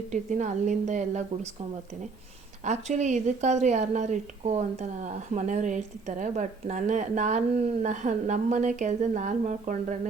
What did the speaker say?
ಇಟ್ಟಿರ್ತೀನಿ, ಅಲ್ಲಿಂದ ಎಲ್ಲ ಗುಡಿಸ್ಕೊಂಬರ್ತೀನಿ. ಆ್ಯಕ್ಚುಲಿ ಇದಕ್ಕಾದರೂ ಯಾರನ್ನಾರು ಇಟ್ಕೋ ಅಂತ ಮನೆಯವ್ರು ಹೇಳ್ತಿರ್ತಾರೆ. ಬಟ್ ನಾನು ನಮ್ಮನೆ ಕೆಲಸ ನಾನು ಮಾಡಿಕೊಂಡ್ರೇ.